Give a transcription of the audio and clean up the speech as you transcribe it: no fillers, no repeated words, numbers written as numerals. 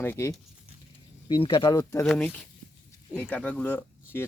অনেকেই। পিন কাটার অত্যাধুনিক এই কাঁটাগুলো।